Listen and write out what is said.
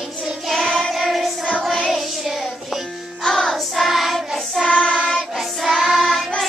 Together is the way it should be. Oh, side by side by side by.